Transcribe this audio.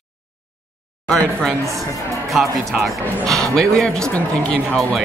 All right, friends, coffee talk. Lately I've just been thinking how